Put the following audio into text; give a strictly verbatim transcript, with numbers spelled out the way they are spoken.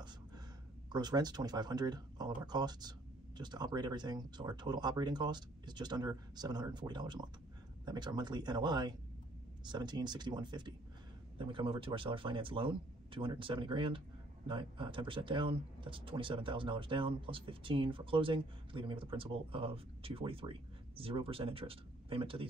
Gross rents, twenty-five hundred dollars, all of our costs just to operate everything. So our total operating cost is just under seven hundred forty dollars a month. That makes our monthly N O I seventeen sixty-one fifty. Then we come over to our seller finance loan, two hundred seventy grand, nine, uh, ten percent down, that's twenty-seven thousand dollars down, plus fifteen for closing, leaving me with a principal of two forty-three, zero percent interest. Payment to the